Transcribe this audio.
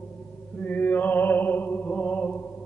Τριάδα.